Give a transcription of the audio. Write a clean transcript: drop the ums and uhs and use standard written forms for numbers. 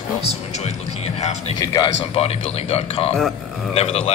Also enjoyed looking at half-naked guys on bodybuilding.com. Nevertheless,